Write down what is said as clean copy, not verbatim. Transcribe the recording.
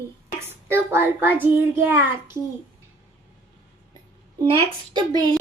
Next ಸ್ವಲ್ಪ ಜೀರಿಗೆ ಹಾಕಿ. Next ಬಿಳಿ.